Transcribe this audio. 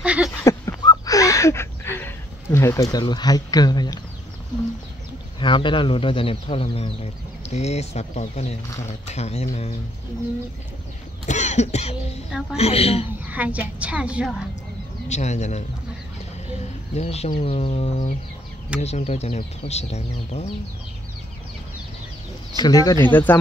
Hais tau cov lus haib kawg yom. Hais ob peb lo lus rau cov niam phauj los mas, lawv twb xav pom koj ne, nrog lawv tham thiab mas. Tau koj hais lus hais yam tshaj zog. Tshaj yam na. Nyob zoo, nyob zoo rau cov niam phauj sawv daws no pob. Xws li koj tseem txaj txaj.